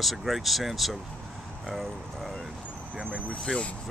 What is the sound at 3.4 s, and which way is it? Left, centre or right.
Speech, centre.